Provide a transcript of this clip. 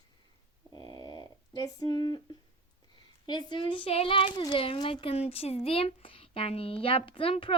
Resimli şeyler çiziyorum. Bakın çizdiğim, yani yaptığım.